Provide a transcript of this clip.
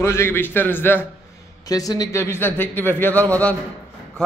Proje gibi işlerinizde kesinlikle bizden teklif ve fiyat almadan.